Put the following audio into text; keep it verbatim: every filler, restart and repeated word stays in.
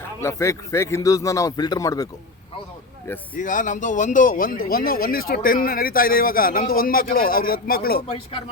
ಇಲ್ಲ, fake fake ಹಿಂದೂಸ್ನ ನಾವು filter ಮಾಡಬೇಕು. ಎಸ್. ಈಗ ನಮ್ದು ಒಂದು ಒಂದು ಒಂದು ಒನ್ ಇಷ್ಟು ಟೆನ್ ನಡೀತಾ ಇದೆ ಇವಾಗ. ನಮ್ದು ಒಂದ್ ಮಕ್ಕಳು, ಅವ್ರದ್ದು ಹತ್ತು ಮಕ್ಕಳು.